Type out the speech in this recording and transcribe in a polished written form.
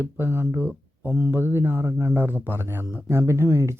ഇപ്പം കണ്ടു 9 ദിനാറെങ്ങാണ്ടായിരുന്നു പറഞ്ഞ അന്ന്. ഞാൻ പിന്നെ മേടിച്ചു.